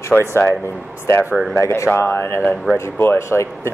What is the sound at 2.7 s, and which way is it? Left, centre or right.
Speech, left.